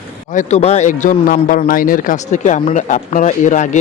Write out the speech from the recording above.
হয়তোবা একজন নাম্বার 9-এর কাছ থেকে আপনারা এর আগে।